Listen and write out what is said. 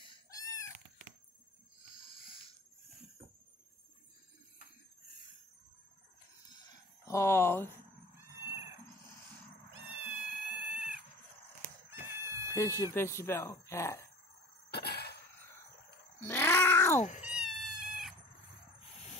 Pause. Pissy, pissy bell cat. Meow.